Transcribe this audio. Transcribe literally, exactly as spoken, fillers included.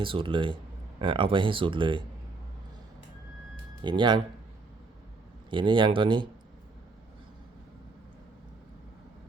สุดเลยอ่ะเอาไปให้สุดเลย เห็นยัง เห็นหรือยังตอนนี้